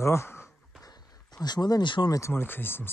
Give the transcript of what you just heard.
Ман шумода нишон метумоли кфесим.